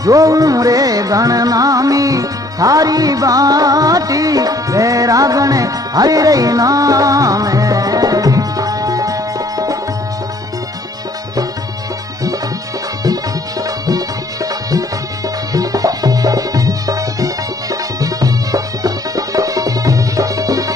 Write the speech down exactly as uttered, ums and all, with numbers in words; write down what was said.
जो रे गण नामी थारी बाटी बैरागण हरि रे नाम।